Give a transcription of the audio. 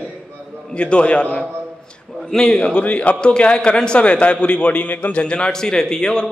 ये 2000 में। नहीं गुरु जी, अब तो क्या है, करंट सा बहता है पूरी बॉडी में, एकदम झंझनाहट सी रहती है और।